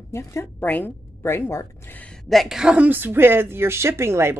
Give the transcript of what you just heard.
Yeah, brain work. That comes with your shipping label.